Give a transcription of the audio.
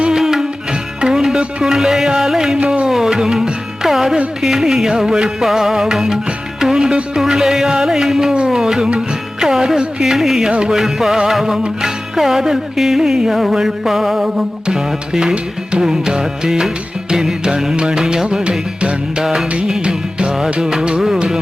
கூண்டுக்குள்ளே அலை மோதும் காதல் கிளி அவள் பாவம். கூண்டுக்குள்ளே அலை மோதும் காதல் கிளி அவள் பாவம். காதல் கிளி அவள் பாவம். காத்தே பூங்காத்தே என் கண்மணி அவளை கண்டால் நீயும் காதோரம்.